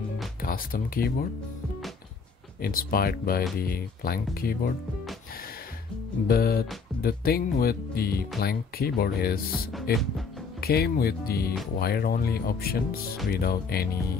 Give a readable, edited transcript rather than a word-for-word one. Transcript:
Custom keyboard inspired by the Planck keyboard. But the thing with the Planck keyboard is it came with the wire only options without any